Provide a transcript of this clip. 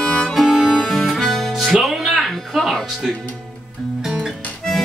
Slow nine clocks ticking.